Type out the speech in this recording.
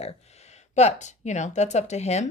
But, you know, that's up to him.